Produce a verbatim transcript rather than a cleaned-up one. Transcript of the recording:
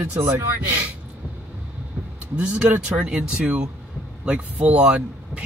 Into like, Snort it. This is gonna turn into like full on.